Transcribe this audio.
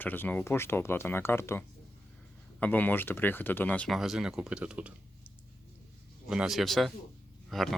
Через Нову пошту, оплата на карту. Або можете приїхати до нас в магазин і купити тут. В нас є все. Гарного.